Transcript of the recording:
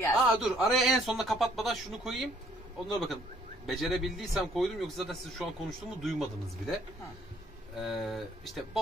Aa dur, araya en sonunda kapatmadan şunu koyayım. Onlara bakın. Becerebildiysem koydum, yoksa zaten siz şu an konuştuğumu duymadınız bile. İşte.